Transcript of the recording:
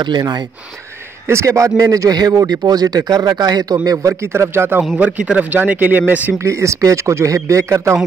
लेना है। इसके बाद मैंने जो है वो डिपॉजिट कर रखा है, तो मैं वर्क की तरफ जाता हूँ। वर्क की तरफ जाने के लिए मैं सिंपली इस पेज को जो है बैक करता हूँ।